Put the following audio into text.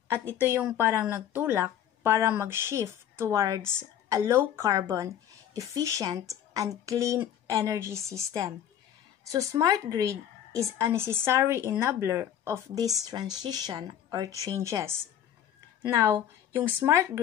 At ito yung parang nagtulak para mag-shift towards a low carbon, efficient, and clean energy system. So smart grid is a necessary enabler of this transition or changes. Now, yung smart